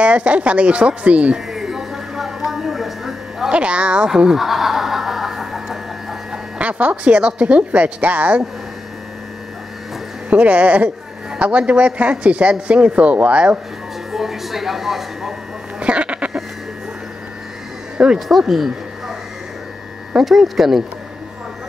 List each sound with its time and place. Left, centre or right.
0.0 s a man's voice: right
1.5 s a sound: centre
3.4 s speech: right
4.2 s fowl: centre
6.6 s a man's voice: right
10.3 s a man's voice: right
14.1 s speech: centre
15.8 s a sound: right
17.9 s speech: centre
18.5 s a sound: centre
20.2 s speech: centre